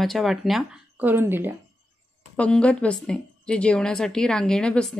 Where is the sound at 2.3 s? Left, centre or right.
Centre.